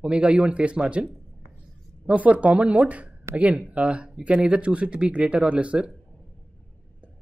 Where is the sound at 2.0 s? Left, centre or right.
Right.